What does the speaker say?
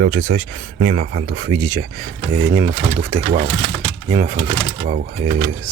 Czy coś. Nie ma fantów, widzicie. Nie ma fantów tych wow. Nie ma fantów tych wow.